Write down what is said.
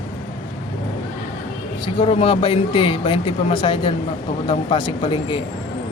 Siguro mga 20, 20 pamasahe dyan papuntang Pasig Palengke.